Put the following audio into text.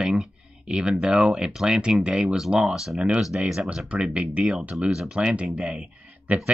Even though a planting day was lost. And in those days, that was a pretty big deal to lose a planting day. The